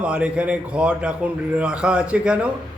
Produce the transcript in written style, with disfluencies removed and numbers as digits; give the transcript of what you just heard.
আর এখানে ঘট এখন রাখা আছে কেন?